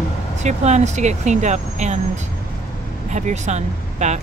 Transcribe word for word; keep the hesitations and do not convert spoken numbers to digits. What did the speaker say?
So your plan is to get cleaned up and have your son back.